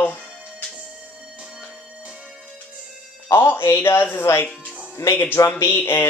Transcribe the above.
All A does is, like, make a drum beat and